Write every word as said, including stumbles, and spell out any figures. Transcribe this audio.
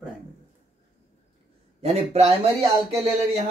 Primary, यानी primary alkyl halide यहाँ।